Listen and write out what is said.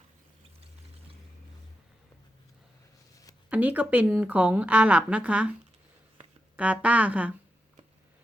อันนี้ก็เป็นของอาหรับนะคะ กาตาร์ค่ะ